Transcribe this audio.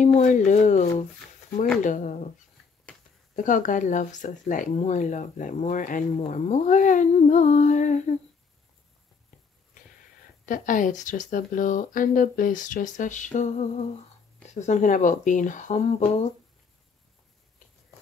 More love, more love. Look how God loves us, like more love, like more and more, more and more. The heights just a blow and the bliss just a show. So something about being humble.